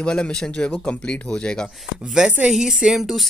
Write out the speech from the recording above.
वाला मिशन जो है वो कंप्लीट हो जाएगा। वैसे ही सेम टू।